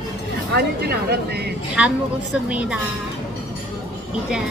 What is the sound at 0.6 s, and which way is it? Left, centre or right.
Speech, right.